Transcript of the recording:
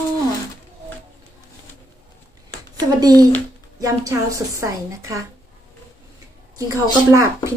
สวัสดียามเช้าสดใสนะคะ กินข้าวกับลาบพี่